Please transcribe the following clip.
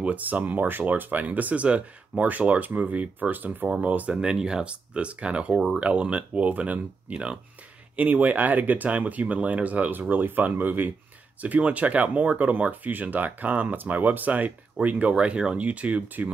With some martial arts fighting. This is a martial arts movie first and foremost, and then you have this kind of horror element woven in, you know. Anyway, I had a good time with Human Lanterns. I thought it was a really fun movie. So if you want to check out more, go to markfusion.com. That's my website. Or you can go right here on YouTube to